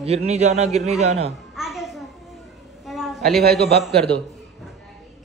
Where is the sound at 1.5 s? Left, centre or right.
Centre.